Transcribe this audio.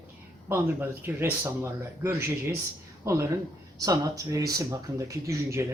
Bandırma'daki ressamlarla görüşeceğiz. Onların sanat ve resim hakkındaki düşünceleri.